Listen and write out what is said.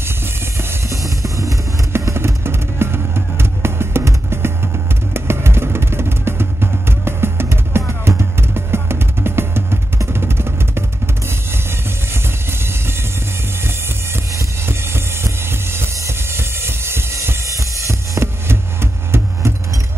(no speech)